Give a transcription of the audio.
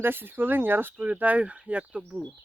10 хвилин я розповідаю, як то було.